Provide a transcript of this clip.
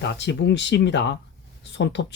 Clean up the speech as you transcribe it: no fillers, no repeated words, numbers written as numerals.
지붕 C입니다. 손톱.